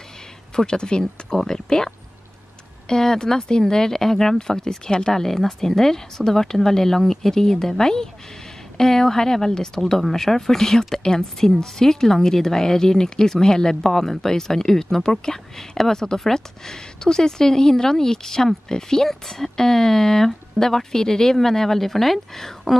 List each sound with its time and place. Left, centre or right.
0.6 s speech: left
1.0 s speech: centre